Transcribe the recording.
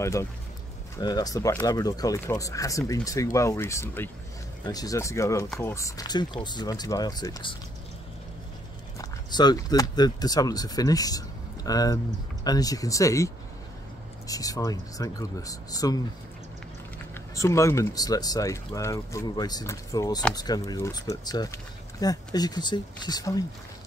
Dog. That's the black Labrador Collie cross. Hasn't been too well recently, and she's had to go on a course, two courses of antibiotics. So the tablets are finished, and as you can see, she's fine, thank goodness. Some moments, let's say, when we're waiting for some scan results, but yeah, as you can see, she's fine.